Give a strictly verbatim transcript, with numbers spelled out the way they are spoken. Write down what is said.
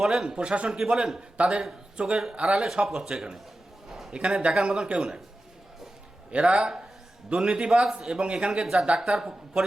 বলেন, প্রশাসন কি বলেন, তাদের চোখের আড়ালে সব হচ্ছে এখানে। এখানে দেখার মতন কেউ নাই। এরা দুর্নীতিবাজ এবং এখানকার যা ডাক্তার।